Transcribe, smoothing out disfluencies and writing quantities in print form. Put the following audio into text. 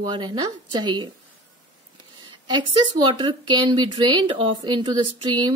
हुआ रहना चाहिए। Excess water can be drained off into the stream.